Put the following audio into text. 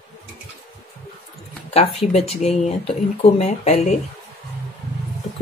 काफ़ी बच गई हैं, तो इनको मैं पहले।